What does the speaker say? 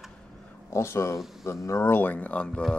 Also, the knurling on the